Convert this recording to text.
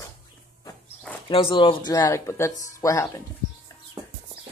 That was a little overdramatic, but that's what happened.